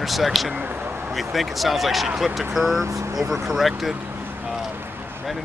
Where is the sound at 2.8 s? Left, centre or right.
Right.